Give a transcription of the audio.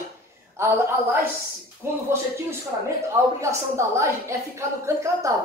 A laje, quando você tira o escoramento, a obrigação da laje é ficar no canto que ela estava.